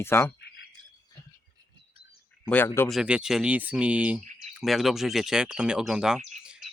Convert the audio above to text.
Lisa. Bo jak dobrze wiecie, lis mi... Bo jak dobrze wiecie, kto mnie ogląda,